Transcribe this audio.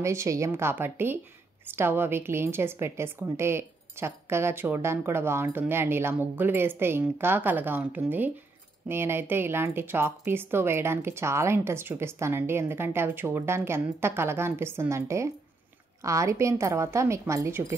Veg చెయ్యం కాబట్టి stove అవి క్లీన్ చేసి పెట్టేసుకుంటే చక్కగా చూడడానికి కూడా బాగుంటుంది. అండ్ ఇలా ముగ్గులు వేస్తే ఇంకా కలగా ఉంటుంది. నేనైతే ఇలాంటి చాక్ పీస్తో వేయడానికి చాలా ఇంట్రెస్ట్ చూపిస్తానండి, ఎందుకంటే అవి చూడడానికి ఎంత కలగా అనిపిస్తుందంటే. ఆరిపోయిన తర్వాత మీకు మళ్ళీ చూపిస్తాను.